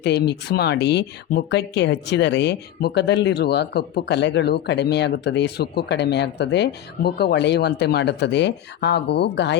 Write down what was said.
Mix ಮಾಡಿ ಮುಖಕ್ಕೆ ಹಚ್ಚಿದರೆ ಮುಖದಲ್ಲಿರುವ ಕಪ್ಪು ಕಲೆಗಳು ಕಡಿಮೆಯಾಗುತ್ತದೆ, ಸುಕ್ಕು ಕಡಿಮೆಯಾಗ್ತದೆ, ಮುಖ ಹೊಳೆಯುವಂತೆ ಮಾಡುತ್ತದೆ ಹಾಗೂ ಗಾಯ.